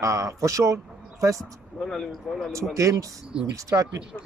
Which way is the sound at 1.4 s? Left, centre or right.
Centre.